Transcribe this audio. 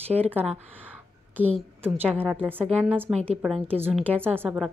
Share करा की तुमच्या घरातल्या सगळ्यांनाच माहिती पडेल की झुणक्याचा असा प्रकार.